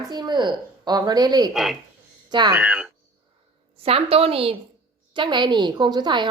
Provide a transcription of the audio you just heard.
สี่มื้อออกแล้วได้เลขอะจ้า แม่น สามตัวนี่จังไหนนี่โค้งสุดท้าย